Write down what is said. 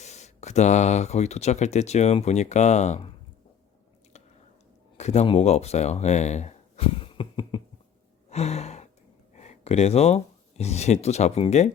그닥 거기 도착할 때쯤 보니까 그닥 뭐가 없어요. 예. 그래서 이제 또 잡은 게.